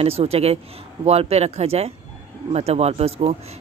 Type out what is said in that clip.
मैंने सोचा कि वॉल पे रखा जाए, मतलब वॉल पे उसको।